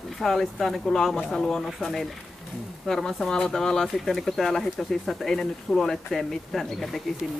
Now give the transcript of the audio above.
Saalistaa niin kuin laumassa luonnossa, niin varmaan samalla tavalla sitten niin kuin täällä tosissaan, että ei ne nyt sulolle tee mitään eikä tekisi.